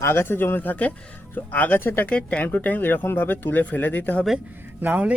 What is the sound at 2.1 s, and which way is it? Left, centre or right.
Speech, centre.